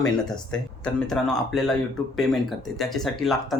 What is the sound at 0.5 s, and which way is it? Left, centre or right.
Speech, centre.